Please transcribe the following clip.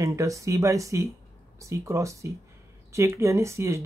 Enter C by C, C cross C, check D आणि CHD.